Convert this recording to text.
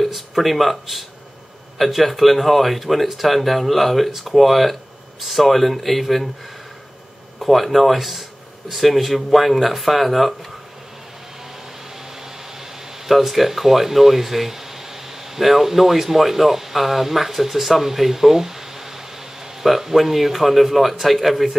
It's pretty much a Jeckyll and Hyde. When it's turned down low, it's quiet, silent even, quite nice. As soon as you wang that fan up, it does get quite noisy. Now, noise might not matter to some people, but when you kind of like take everything